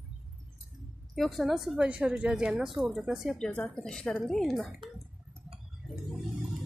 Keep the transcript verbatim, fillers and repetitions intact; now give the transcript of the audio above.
Yoksa nasıl başaracağız yani, nasıl olacak, nasıl yapacağız arkadaşlarım, değil mi?